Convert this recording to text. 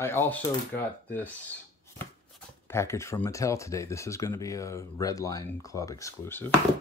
I also got this package from Mattel today. This is going to be a Redline Club exclusive.